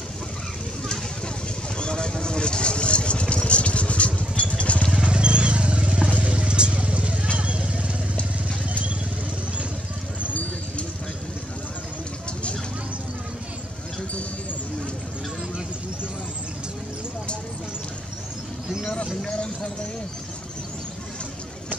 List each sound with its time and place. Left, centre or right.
1.8 s vehicle: left
4.6 s motorcycle: left
4.9 s vehicle: right